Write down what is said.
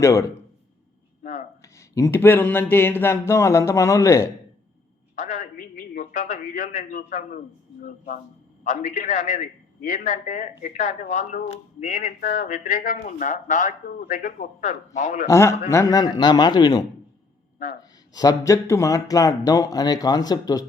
ఉండేవాడు. ఇంటి పేరు ఉందంటే ఏంటి దాని అర్థం? వాళ్ళంతా మనోళ్ళే. అదే మీ మొత్తం అంతా వీడియోలు నేను చూస్తాను స్వామి. అందుకే నేను అనేది ఏంటంటే ఎట్లా అంటే వాళ్ళు నేను ఎంత వ్యతిరేకంగా ఉన్నా నాకు దగ్గరకు వస్తారు మామూలుగా. ఆహా, నా మాట విను. సబ్జెక్టు మాట్లాడడం అనే కాన్సెప్ట్.